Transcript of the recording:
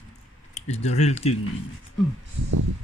It's the real thing.